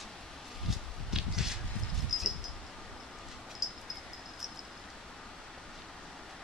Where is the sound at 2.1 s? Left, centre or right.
Centre.